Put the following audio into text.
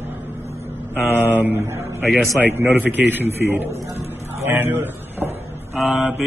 I guess like notification feed. And